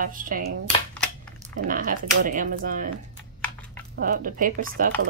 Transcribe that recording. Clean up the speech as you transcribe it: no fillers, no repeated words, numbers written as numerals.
Change and not have to go to Amazon. Oh, the paper stuck a